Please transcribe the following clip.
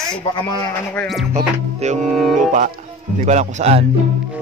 Oh, baka mga ano kaya. Ito yung lupa. Hindi ko alam kung saan.